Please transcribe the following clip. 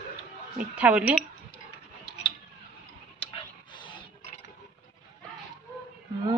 ମିଠା ବୋଲି।